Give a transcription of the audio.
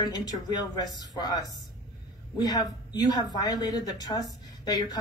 Into real risks for us. You have violated the trust that your